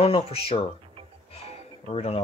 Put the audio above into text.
Don't know for sure. I really don't know.